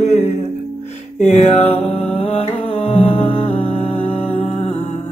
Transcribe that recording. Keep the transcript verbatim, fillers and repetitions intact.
Yeah.